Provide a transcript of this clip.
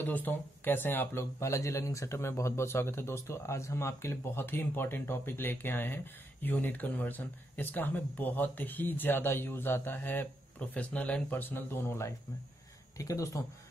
दोस्तों, कैसे हैं आप लोग। बालाजी लर्निंग सेंटर में बहुत बहुत स्वागत है दोस्तों। आज हम आपके लिए बहुत ही इंपॉर्टेंट टॉपिक लेके आए हैं, यूनिट कन्वर्जन। इसका हमें बहुत ही ज़्यादा यूज आता है professional and personal दोनों लाइफ में। ठीक है दोस्तों,